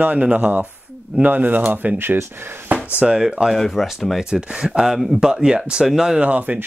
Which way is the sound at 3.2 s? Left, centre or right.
Centre.